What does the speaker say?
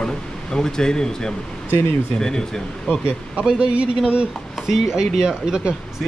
നമുക്ക് chain use ചെയ്യാൻ പറ്റും. ചെയിൻ യൂസ് ചെയ്യാൻ പറ്റും. ഓക്കെ. അപ്പോൾ ഇത് ഈ ഇരിക്കുന്നത് സി ഐഡിയ, ഇതൊക്കെ?